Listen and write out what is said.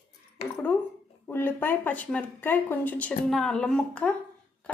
ఇప్పుడు ఉల్లిపాయ, పచ్చిమిరపకాయ, కొంచెం చిన్న అల్లం ముక్క.